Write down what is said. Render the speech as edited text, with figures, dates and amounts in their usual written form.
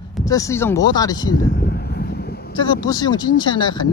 这是一种莫大的信任，这个不是用金钱来衡。